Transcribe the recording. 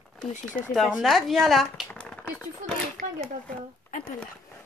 Oui, ça, c'est Tornade, viens là. Qu'est-ce que tu fous dans les fringues à papa? Un peu là.